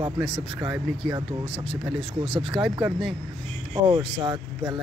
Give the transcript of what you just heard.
आपने सब्सक्राइब नहीं किया तो सबसे पहले इसको सब्सक्राइब कर दें और साथ बेल।